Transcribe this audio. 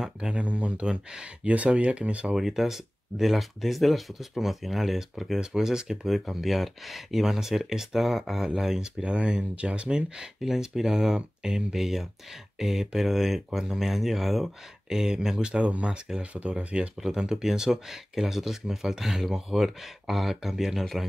Ganan un montón. Yo sabía que mis favoritas desde las fotos promocionales, porque después es que puede cambiar, y van a ser esta, la inspirada en Jasmine y la inspirada en Bella. Pero de cuando me han llegado, me han gustado más que las fotografías, por lo tanto pienso que las otras que me faltan a lo mejor cambian el ranking.